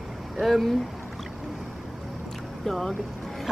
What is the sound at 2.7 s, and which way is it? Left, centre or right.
Vehicle, centre.